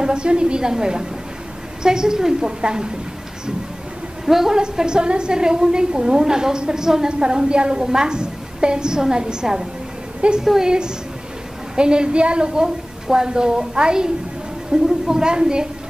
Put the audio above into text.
Salvación y vida nueva. O sea, eso es lo importante. ¿Sí? Luego las personas se reúnen con una o dos personas para un diálogo más personalizado. Esto es en el diálogo cuando hay un grupo grande.